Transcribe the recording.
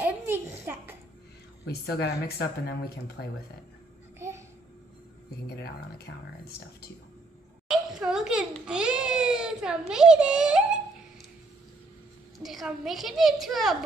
Ending step. We still got to mix up and then we can play with it. Okay. We can get it out on the counter and stuff too. Look at this. I made it. I'm making it into a